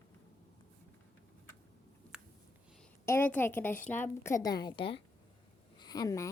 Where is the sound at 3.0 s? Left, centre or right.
Centre.